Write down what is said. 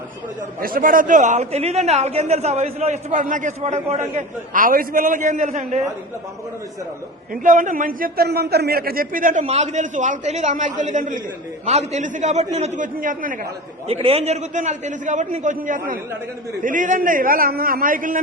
ఇష్టపడొద్దు, వాళ్ళకి తెలియదండి. వాళ్ళకేం తెలుసు ఆ వయసులో ఇష్టపడనాక ఇష్టపడకపోవడానికి? ఆ వయసు పిల్లలకి ఏం తెలుసు అండి? ఇంట్లో పంపకుండా ఇస్తారు వాళ్ళు. ఇంట్లో ఉంటే మంచి చెప్తారని పంపుతారు. మీరు ఇక్కడ చెప్పేదంటే మాకు తెలుసు, వాళ్ళకి తెలియదు, అమ్మాయికి తల్లిదండ్రులకి. మాకు తెలుసు కాబట్టి నేను వచ్చి క్వశ్చన్ చేస్తున్నాను. ఇక్కడ ఏం జరుగుతుందో నాకు తెలుసు కాబట్టి నేను క్వశ్చన్ చేస్తున్నాను. తెలియదండి. ఇవాళ అమాయకులు.